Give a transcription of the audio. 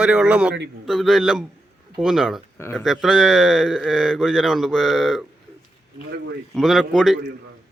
വരെയുള്ള മൊത്തം ഇതെല്ലാം പോകുന്നതാണ്. എത്ര കോടി ജനമുണ്ട്? 3.5 കോടി.